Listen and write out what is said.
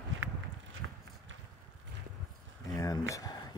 And